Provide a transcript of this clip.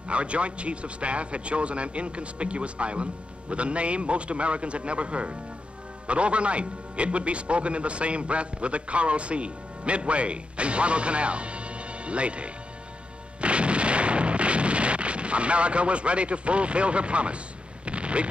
Our Joint Chiefs of Staff had chosen an inconspicuous island with a name most Americans had never heard. But overnight, it would be spoken in the same breath with the Coral Sea, Midway, and Guadalcanal, Leyte. America was ready to fulfill her promise.